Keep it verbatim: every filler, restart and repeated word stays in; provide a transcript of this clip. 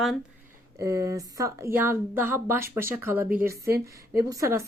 E, yani daha baş başa kalabilirsin ve bu sana.